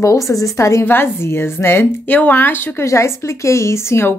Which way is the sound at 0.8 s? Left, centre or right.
Left.